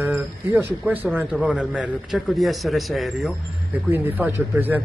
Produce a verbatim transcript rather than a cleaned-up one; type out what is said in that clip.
Io su questo non entro proprio nel merito, cerco di essere serio e quindi faccio il presidente.